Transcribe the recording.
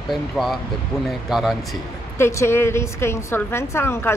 Pentru a depune garanțiile. TCE riscă insolvența în cazul